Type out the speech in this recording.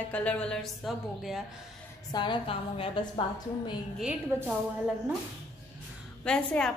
Colour वलर सब हो गया, सारा काम हो गया, बस बाथरूम में गेट बचा हुआ है लगना। वैसे आप।